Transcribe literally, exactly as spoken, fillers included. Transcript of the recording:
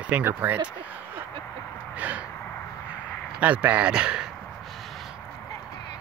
Fingerprint. That's bad.